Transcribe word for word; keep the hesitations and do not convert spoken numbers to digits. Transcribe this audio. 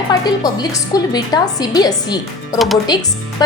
Patil public school Vita, C B S E robotics.